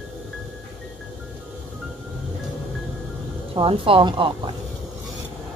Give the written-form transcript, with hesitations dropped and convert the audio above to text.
ช้อนฟองออกก่อน